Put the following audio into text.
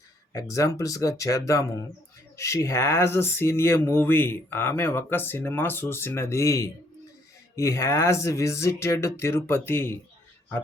ఎగ్జాంపుల్స్గా చేద్దాము. She has seen a movie. ఆమె ఒక సినిమా చూసినది. He has visited Tirupati.